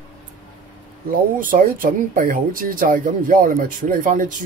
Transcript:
滷水準備好之際，咁而家我哋咪處理翻啲豬。